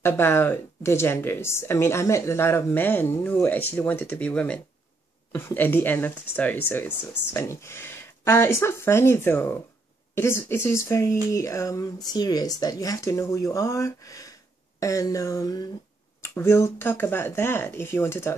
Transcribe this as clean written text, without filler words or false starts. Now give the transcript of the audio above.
About their genders. I mean, I met a lot of men who actually wanted to be women at the end of the story, so it's funny. It's not funny though. It is very serious that you have to know who you are, and we'll talk about that if you want to talk.